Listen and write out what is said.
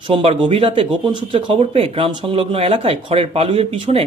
সোমবার গভীর রাতে গোপন সূত্রে খবর পেয়ে গ্রাম সংলগ্ন এলাকায় খড়ের পালুইয়ের পিছনে